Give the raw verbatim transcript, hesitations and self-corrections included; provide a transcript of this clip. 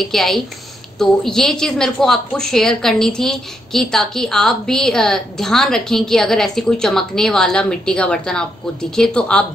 लेके आई। तो ये चीज़ मेरे को आपको शेयर करनी थी कि ताकि आप भी ध्यान रखें कि अगर ऐसी कोई चमकने वाला मिट्टी का बर्तन आपको दिखे तो आप।